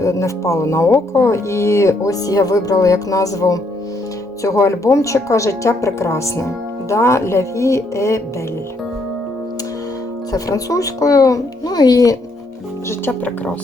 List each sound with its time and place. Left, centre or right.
0.0 s speech: left
10.3 s a child's voice: left
13.1 s speech: left